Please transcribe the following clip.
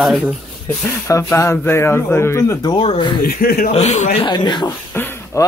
I found that I was like, You opened the door earlier. And I was right there. I know.